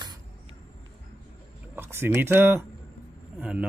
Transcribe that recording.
Oximeter, and